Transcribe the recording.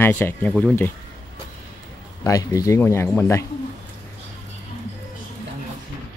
Hai sẹt nha cô chú anh chị. Đây vị trí ngôi nhà của mình đây.